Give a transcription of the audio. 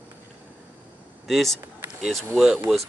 This is what was